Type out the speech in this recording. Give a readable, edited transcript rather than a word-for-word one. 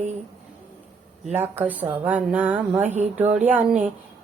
Lakh સવાના Mahi ઢોળ્યાને.